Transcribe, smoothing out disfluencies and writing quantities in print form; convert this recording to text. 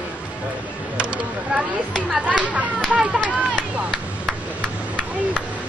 Bravissima, dai, dai, dai, qua. Dai.